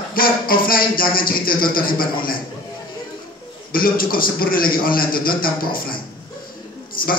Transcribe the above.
Buat offline, jangan cerita tuan-tuan hebat online. Belum cukup sempurna lagi online tuan-tuan tanpa offline. Sebab